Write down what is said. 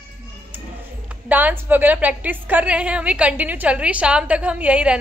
Dance वगैरह practice कर रहे हैं, हमें कंटिन्यू चल रही है, शाम तक हम यही रहने।